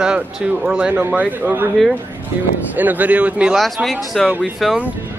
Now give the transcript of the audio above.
Out to Orlando Mike over here. He was in a video with me last week, so we filmed.